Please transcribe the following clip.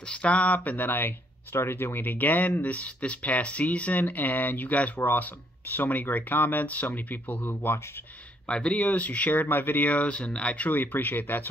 To stop, and then I started doing it again this past season, and you guys were awesome. So many great comments, so many people who watched my videos, who shared my videos, and I truly appreciate that. So